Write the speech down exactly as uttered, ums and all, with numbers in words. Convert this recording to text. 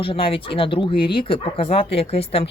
Може навіть і на другий рік показати якесь там.